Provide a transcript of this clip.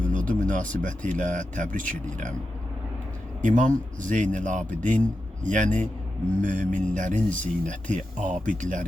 Mövludu münasibətilə təbrik edirəm. İmam Zeynəlabidin, yəni möminlərin zinəti, abidlərin.